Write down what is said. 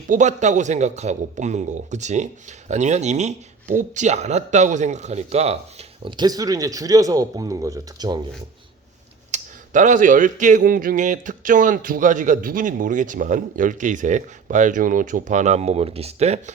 뽑았다고 생각하고 뽑는 거, 그치? 아니면 이미 뽑지 않았다고 생각하니까 개수를 이제 줄여서 뽑는 거죠. 특정한 경우. 따라서 10개의 공 중에 특정한 두 가지가 누군지 모르겠지만 10개의 색, 빨주, 노초, 파남 뭐 이렇게 있을 때.